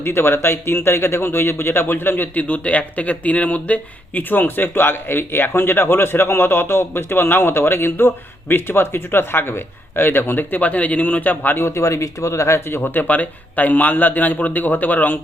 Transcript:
দিতে পারে। তাই 3 তারিখে দেখুন, তো এই যেটা বলছিলাম যে 1 থেকে 3-এর মধ্যে কিছু অংশে একটু এখন যেটা হলো সেরকম অত বৃষ্টিপাত নাও হতে পারে, কিন্তু বৃষ্টিপাত কিছুটা থাকবে। এই দেখুন, দেখতে পাচ্ছেন এই যে নিম্নচাপ, ভারী অতি ভারী বৃষ্টিপাতও দেখা যাচ্ছে যে হতে পারে। তাই মালদা, দিনাজপুরের দিকে হতে পারে, রংপুর।